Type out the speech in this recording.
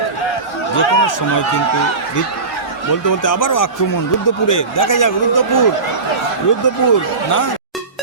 যে কোনো সময় কিন্তু বলতে বলতে আবারও আক্রমণ রুদ্রপুরে। দেখা যাক, রুদ্রপুর, রুদ্রপুর না।